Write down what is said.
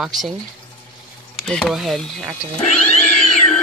Unboxing. We'll go ahead and activate.